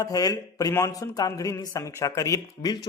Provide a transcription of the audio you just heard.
થયેલ પ્રિમોન્સૂન કામગીરીની સમીક્ષા કરી બિલ.